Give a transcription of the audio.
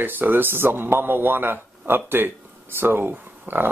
So this is a Mamajuana update. So